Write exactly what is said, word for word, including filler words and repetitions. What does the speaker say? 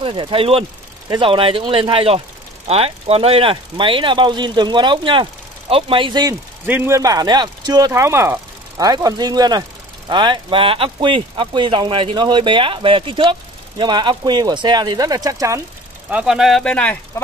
Có thể thay luôn. Cái dầu này thì cũng lên thay rồi. Đấy, còn đây này, máy là bao zin từng con ốc nhá. Ốc máy zin, zin nguyên bản đấy ạ, chưa tháo mở. Đấy, còn zin nguyên này. Đấy, và ắc quy, ắc quy dòng này thì nó hơi bé về kích thước, nhưng mà ắc quy của xe thì rất là chắc chắn. À, còn đây bên này các